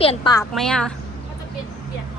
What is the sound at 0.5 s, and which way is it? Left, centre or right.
Speech, centre.